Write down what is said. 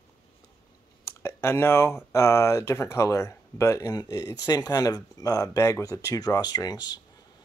No, different color, but in it's same kind of bag with the two drawstrings.